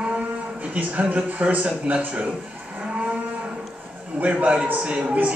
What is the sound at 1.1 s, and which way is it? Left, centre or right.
A man's voice, right.